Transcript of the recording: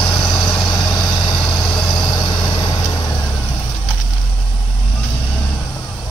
(no speech)